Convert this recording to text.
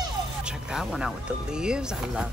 Check that one out with the leaves. I love